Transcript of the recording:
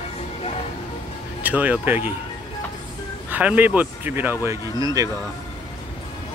저 옆에 여기 할매밥집이라고 여기 있는 데가.